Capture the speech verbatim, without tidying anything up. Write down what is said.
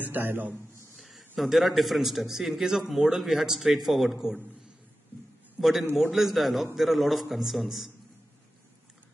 Dialog. Now there are different steps. See, in case of modal, we had straightforward code. But in modeless dialog, there are a lot of concerns.